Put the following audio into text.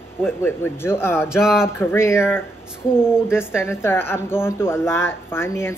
With job, career, school, this, that, and the third. I'm going through a lot, finance.